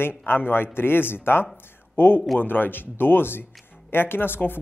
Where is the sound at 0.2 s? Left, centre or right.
Left.